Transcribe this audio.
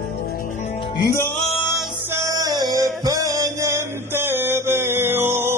Da se penjem te veo.